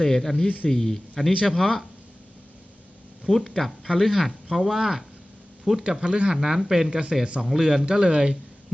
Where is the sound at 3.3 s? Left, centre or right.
Centre.